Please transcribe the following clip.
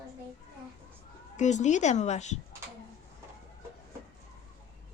Bekle. Gözlüğü de mi var? Evet.